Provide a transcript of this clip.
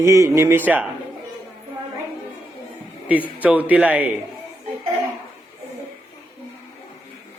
ही निमिषा, ती चौथीला आहे.